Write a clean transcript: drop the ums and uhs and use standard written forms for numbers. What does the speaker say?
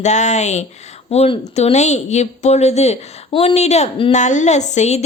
உன் துணை இப்பொழுது உன்னிடம் நல்ல செய்தி.